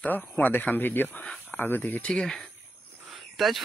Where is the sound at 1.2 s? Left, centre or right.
Centre.